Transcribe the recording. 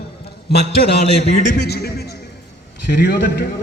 മറ്റൊരാളെ പീഡിപ്പിച്ചു. ശരിയോ തെറ്റോ?